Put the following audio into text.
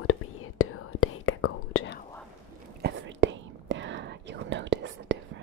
Would be to take a cold shower every day. You'll notice the difference.